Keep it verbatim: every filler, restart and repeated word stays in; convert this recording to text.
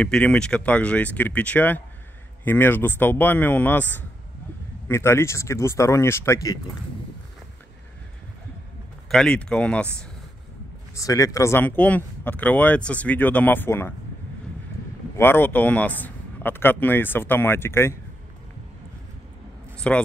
Перемычка также из кирпича. И между столбами у нас металлический двусторонний штакетник. Калитка у нас с электрозамком, открывается с видеодомофона. Ворота у нас откатные с автоматикой. Сразу.